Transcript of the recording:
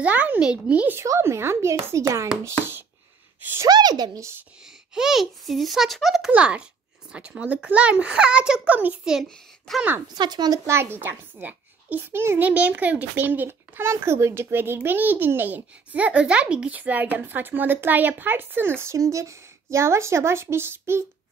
Özel mi olmayan birisi gelmiş. Şöyle demiş. Hey sizi saçmalıklar. Saçmalıklar mı? Ha, çok komiksin. Tamam, saçmalıklar diyeceğim size. İsminiz ne? Benim Kıvırcık, benim Dil. Tamam Kıvırcık ve Dil, beni iyi dinleyin. Size özel bir güç vereceğim. Saçmalıklar yaparsınız. Şimdi yavaş yavaş bir